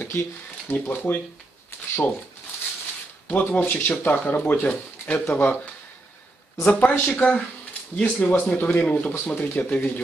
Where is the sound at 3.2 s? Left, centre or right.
Left.